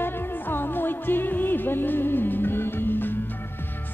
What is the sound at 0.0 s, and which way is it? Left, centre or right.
Music, left.